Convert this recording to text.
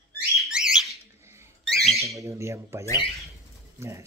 No tengo yo un día muy para allá. Mira.